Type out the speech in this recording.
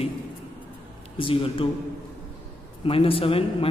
Is equal to minus 7.